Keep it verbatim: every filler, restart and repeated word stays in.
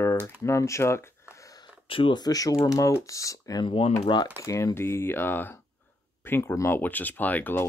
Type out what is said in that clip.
Nunchuck, two official remotes, and one Rock Candy uh, pink remote, which is probably glow.